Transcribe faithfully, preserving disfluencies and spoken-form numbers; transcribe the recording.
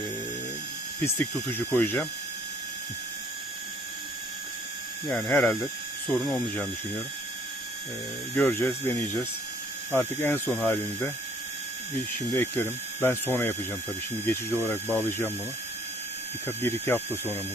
Pislik tutucu koyacağım. Yani herhalde sorun olmayacağını düşünüyorum. Ee, göreceğiz, deneyeceğiz. Artık en son halini de bir şimdi eklerim. Ben sonra yapacağım tabii. Şimdi geçici olarak bağlayacağım bunu. Bir, bir iki hafta sonra.